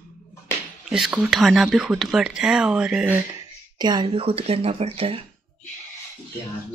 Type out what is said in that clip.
इसको उठाना भी खुद पड़ता है और तैयार भी खुद करना पड़ता है।